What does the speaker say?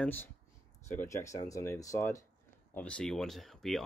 So I've got jack stands on either side. Obviously you want to be